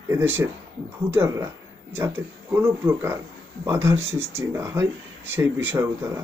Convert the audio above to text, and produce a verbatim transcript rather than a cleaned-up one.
এদেশের ভোটাররা যাতে কোনো প্রকার বাধার সৃষ্টি না হয়, সেই বিষয়েও তারা।